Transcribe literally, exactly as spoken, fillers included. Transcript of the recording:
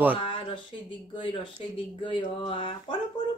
আ রস্যই দিগ্গই রস্যই দিগ্গই অ আ, পড়ো পড়ো।